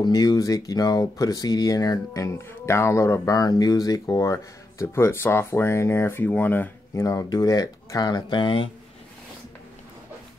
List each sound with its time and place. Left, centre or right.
0.0 s speech: left
2.4 s speech: left
3.3 s speech: left
4.2 s speech: left
7.0 s speech: left
7.2 s speech: left